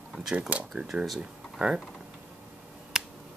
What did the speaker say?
A Jake Locker jersey. Alright.